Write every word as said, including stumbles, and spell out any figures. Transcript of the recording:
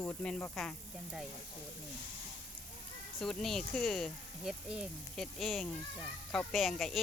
สูตรแม่นบ่ค่ะ จังใดสูตรนี้ สูตรนี้คือ เฮ็ดเอง เฮ็ดเอง จ้ะ ข้าวแป้งก็เอง.